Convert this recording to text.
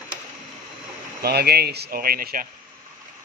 Mga guys, okay na siya.